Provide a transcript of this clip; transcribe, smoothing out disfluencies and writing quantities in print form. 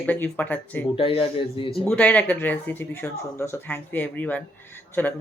একটা গিফট পাঠাচ্ছে। বুটাইরা ড্রেস দিয়েছে। বুটাইয়ের একটা ড্রেস দিয়েছে, ভীষণ সুন্দর। So thank you everyone. চলো এখন।